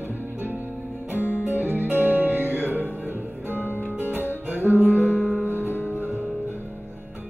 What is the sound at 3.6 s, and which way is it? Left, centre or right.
Music, left.